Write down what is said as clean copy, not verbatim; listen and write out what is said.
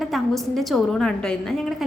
തങ്കൂസിന്റെ ചോറൂണാണ് കേട്ടോ ഇന്ന്. ഞങ്ങളുടെ.